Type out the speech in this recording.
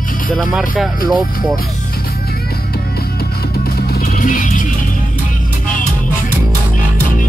De la marca Love Force.